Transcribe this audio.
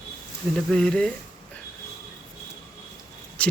ഇതിന്റെ പേര്.